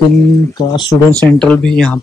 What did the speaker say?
का student central भी यहाँ।